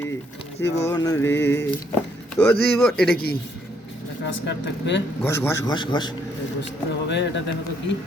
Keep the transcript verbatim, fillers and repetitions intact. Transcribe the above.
জীবন রে ও জীবন, এটা কি? এটা কাজ কাট থাকবে। ঘষ ঘষ ঘষ ঘষ। এটা ঘষতে হবে। এটা দেখো তো কি।